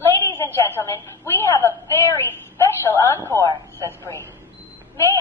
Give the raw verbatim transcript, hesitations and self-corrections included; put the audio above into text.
Ladies and gentlemen, we have a very special encore, says Brady. May